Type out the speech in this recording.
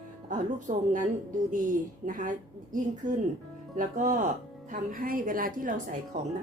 รูปทรงนั้นดูดีนะคะยิ่งขึ้น แล้วก็ทำให้เวลาที่เราใส่ของ